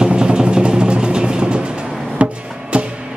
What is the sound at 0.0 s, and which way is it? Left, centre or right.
Music, centre.